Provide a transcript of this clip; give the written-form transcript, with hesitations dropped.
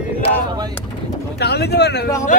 তাহলে তো।